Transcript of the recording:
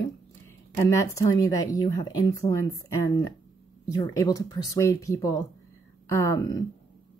And that's telling me that you have influence and you're able to persuade people.